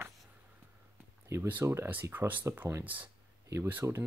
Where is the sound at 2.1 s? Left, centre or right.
Right.